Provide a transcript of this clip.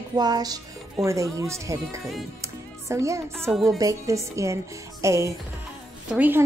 Wash or they used heavy cream. So yeah, so we'll bake this in a 300.